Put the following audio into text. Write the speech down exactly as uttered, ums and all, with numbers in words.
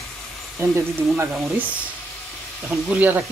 এখান দিয়ে দিব নাগামরিচ। এখন গুড়িয়া রাখি।